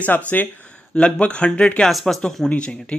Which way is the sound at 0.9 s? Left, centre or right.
Left.